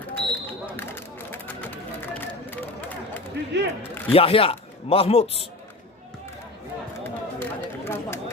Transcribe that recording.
Yahya, Mahmut.